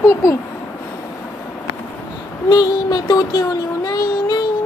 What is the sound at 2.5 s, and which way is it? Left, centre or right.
Child singing, left.